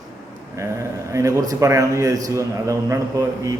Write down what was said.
അതിനെക്കുറിച്ച് പറയാമെന്ന് വിചാരിച്ചു. അതുകൊണ്ടാണ് ഇപ്പോൾ ഈ